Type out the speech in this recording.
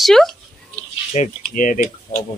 देख, ये देख।